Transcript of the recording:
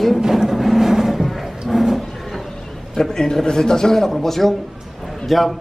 En representación de la promoción, ya